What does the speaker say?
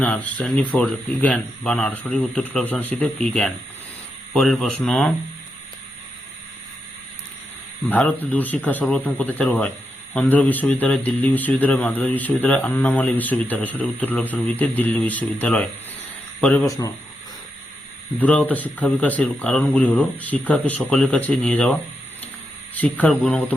স্ট্যানিফোর্ড, কিগ্যান, বানার। সঠিক উত্তরটি অপশন সিতে কিগ্যান। পরের প্রশ্ন, ভারতে দূরশিক্ষা সর্বপ্রথম কোথায় চালু হয়? অন্ধ্র বিশ্ববিদ্যালয়, দিল্লি বিশ্ববিদ্যালয়, মাদ্রাজ বিশ্ববিদ্যালয়, আন্নামালাই বিশ্ববিদ্যালয়। সঠিক উত্তর অপশন বিতে দিল্লি বিশ্ববিদ্যালয়। পরের প্রশ্ন, দূরাগত শিক্ষা বিকাশের কারণগুলি হল শিক্ষাকে সকলের কাছে নিয়ে যাওয়া, শিক্ষার গুণগত।